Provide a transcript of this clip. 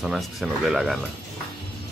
Personas que se nos dé la gana.